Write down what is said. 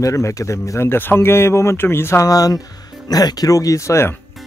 맺게 됩니다. 근데 성경에 보면 좀 이상한 기록이 있어요.